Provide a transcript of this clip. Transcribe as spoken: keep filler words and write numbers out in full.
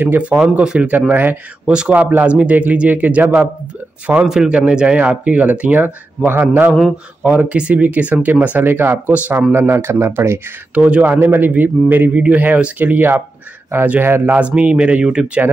के फॉर्म को फिल करना है, उसको आप लाजमी देख लीजिए कि जब आप फॉर्म फिल करने जाएं आपकी गलतियां वहां ना हों और किसी भी किस्म के मसले का आपको सामना ना करना पड़े। तो जो आने वाली मेरी वीडियो है उसके लिए आप जो है लाजमी मेरे यूट्यूब चैनल।